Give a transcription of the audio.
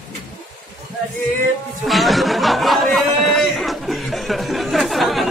अरे पिछवाड़ा तो खुल गया रे।